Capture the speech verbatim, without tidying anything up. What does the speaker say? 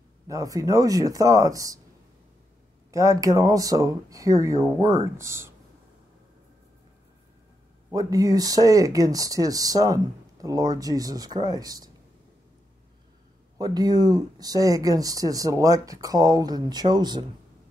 Now, if he knows your thoughts, God can also hear your words. What do you say against his Son, the Lord Jesus Christ? What do you say against his elect, called, and chosen?